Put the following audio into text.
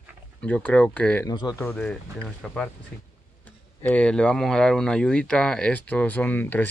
Yo creo que nosotros de nuestra parte, sí. Le vamos a dar una ayudita. Estos son